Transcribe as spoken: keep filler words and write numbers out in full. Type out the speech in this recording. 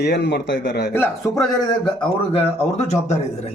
ಏನ್ ಮಾಡ್ತಾ ಇದ್ದಾರೆ? ಇಲ್ಲ, ಸೂಪರ್ವೈಸರ್ ಅವರು ಅವ್ರದ್ದು ಜವಾಬ್ದಾರಿ ಇದರಲ್ಲಿ.